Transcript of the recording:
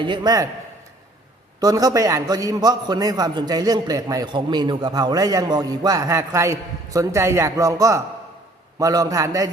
เยอะมาก ตนเข้าไปอ่านก็ยิ้มเพราะคนให้ความสนใจเรื่องแปลกใหม่ของเมนูกะเพราและยังบอกอีกว่าหากใครสนใจอยากลองก็ มาลองทานได้